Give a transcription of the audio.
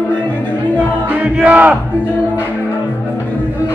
Dünya.